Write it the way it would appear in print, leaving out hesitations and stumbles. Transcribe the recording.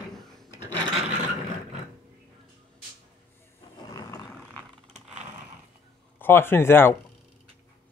Caution's out.